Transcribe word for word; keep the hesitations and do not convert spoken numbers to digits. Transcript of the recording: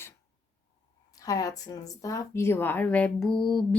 Hayatınızda biri var ve bu